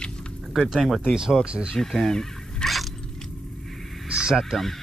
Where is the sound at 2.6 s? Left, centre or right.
Left.